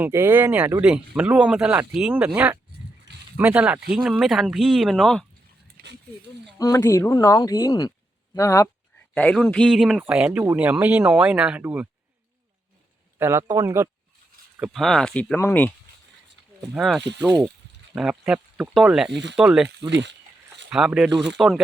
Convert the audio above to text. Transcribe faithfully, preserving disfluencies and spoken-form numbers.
เจ๊เนี่ยดูดิมันร่วงมันสลัดทิ้งแบบเนี้ย ไม่สลัดทิ้งมันไม่ทันพี่มันเนาะ มันถี่รุ่นน้องทิ้งนะครับ แต่ไอ้รุ่นพี่ที่มันแขวนอยู่เนี่ย ไม่ใช่น้อยนะดู แต่ละต้นก็เกือบห้าสิบแล้วมั้งนี่ เกือบห้าสิบลูกนะครับแทบทุกต้นแหละมีทุกต้นเลยดูดิ พาไปเดินดูทุกต้น